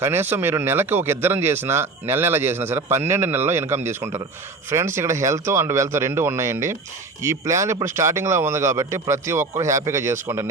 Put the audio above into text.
కనీసం మీరు నెలకి ఒక ఇద్దరం చేసినా, నెల నెల చేసినా సరే 12 నెలల్లో ఇన్కమ్ తీసుకుంటారు. ఫ్రెండ్స్, ఇక్కడ health and wealth రెండు ఉన్నాయండి. ఈ ప్లాన్ ఇప్పుడు స్టార్టింగ్లో ఉంది కాబట్టి ప్రతి ఒక్కరు హ్యాపీగా చేసుకుంటారు.